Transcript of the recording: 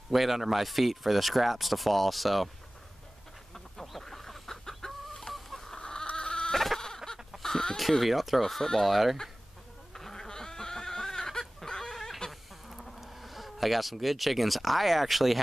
Wait under my feet for the scraps to fall, so. Goofy, don't throw a football at her. I got some good chickens. I actually